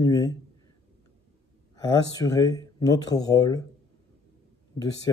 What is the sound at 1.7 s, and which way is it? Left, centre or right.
Speech, centre.